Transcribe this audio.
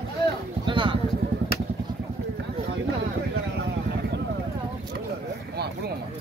ஆமா, கொடுங்கம்மா.